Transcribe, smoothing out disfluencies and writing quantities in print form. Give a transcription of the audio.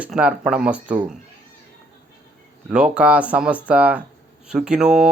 కృష్ణార్పణమస్తు. లోకా సమస్త సుఖినో.